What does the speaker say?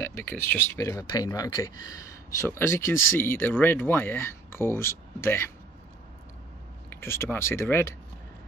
Because it's just a bit of a pain, right? Okay, so as you can see, the red wire goes there. Just about see the red.